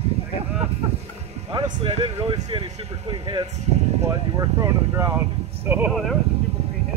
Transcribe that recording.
Honestly, I didn't really see any super clean hits, but you were thrown to the ground. So no, there was a super clean hit.